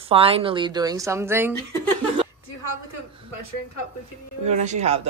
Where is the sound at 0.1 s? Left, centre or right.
Centre.